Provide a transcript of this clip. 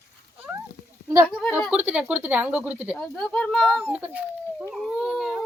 இந்த கொடுத்துட்டேன், கொடுத்துட்டேன், அங்க கொடுத்துட்டேன். அதோ பாருமா. இந்த பாரு.